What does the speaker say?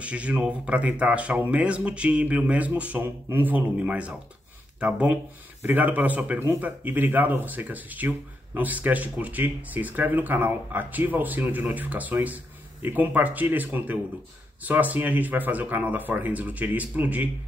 De novo para tentar achar o mesmo timbre, o mesmo som, num volume mais alto, tá bom? Obrigado pela sua pergunta e obrigado a você que assistiu. Não se esquece de curtir, se inscreve no canal, ativa o sino de notificações e compartilha esse conteúdo. Só assim a gente vai fazer o canal da 4 Hands Luthieria explodir.